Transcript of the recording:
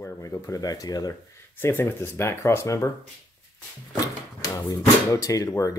When we go put it back together. Same thing with this back cross member. We notated where it